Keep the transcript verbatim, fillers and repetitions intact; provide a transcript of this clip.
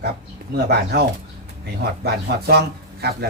กับเมื่อบ้านเฮาให้ฮอดบ้านฮอดซ่องครับแล้ว